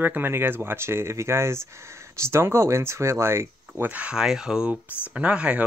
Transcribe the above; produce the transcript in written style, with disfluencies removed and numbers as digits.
Recommend you guys watch it. If you guys just don't go into it like with high hopes, or not high hopes.